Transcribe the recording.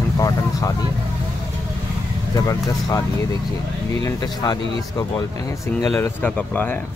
Cotton khadi, ज़बरदस्त खादी है। देखिए लीलन टच खादी भी इसको बोलते हैं। सिंगल अरस का कपड़ा है।